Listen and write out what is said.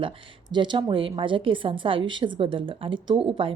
ज्याच्यामुळे माझ्या केसांचं आयुष्यच बदललं आणि तो उपाय.